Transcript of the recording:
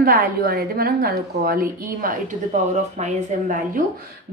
Value అనేది మనం కనుక్కోవాలి. ఈ e to the power of minus m value.